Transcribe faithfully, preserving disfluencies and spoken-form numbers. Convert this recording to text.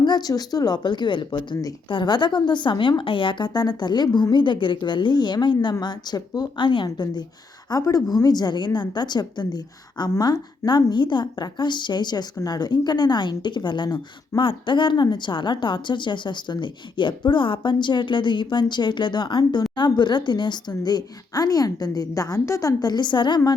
చూస్తూ లోపలికి వెళ్ళిపోతుంది. తర్వాత కొంత సమయం అయ్యాక తన తల్లి భూమి దగ్గరికి వెళ్ళి ఏమైందమ్మా చెప్పు అని అంటుంది. అప్పుడు భూమి జరిగిందంతా చెప్తుంది. అమ్మ, నా మీద ప్రకాష్ చేయి చేసుకున్నాడు, ఇంకా నేను ఆ ఇంటికి వెళ్ళను. మా అత్తగారు నన్ను చాలా టార్చర్ చేసేస్తుంది, ఎప్పుడు ఆ పని చేయట్లేదు ఈ పని చేయట్లేదు అంటూ నా బుర్ర తినేస్తుంది అని అంటుంది. దాంతో తన తల్లి సరే అమ్మా.